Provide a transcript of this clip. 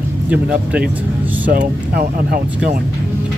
Give an update on how it's going.